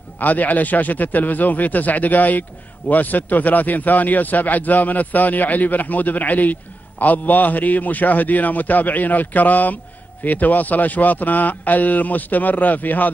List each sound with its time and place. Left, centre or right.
0.2 s a man's voice: left